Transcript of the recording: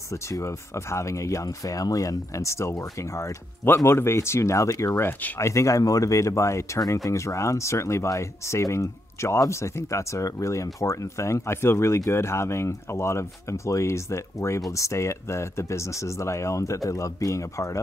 The two of having a young family and still working hard. What motivates you now that you're rich? I think I'm motivated by turning things around, certainly by saving jobs. I think that's a really important thing. I feel really good having a lot of employees that were able to stay at the businesses that I own, that they love being a part of.